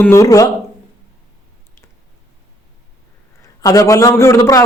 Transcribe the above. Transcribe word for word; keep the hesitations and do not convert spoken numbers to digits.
മുന്നൂറ് രൂപ. അതേപോലെ നമുക്ക് ഇവിടുന്ന് പ്രാവ്.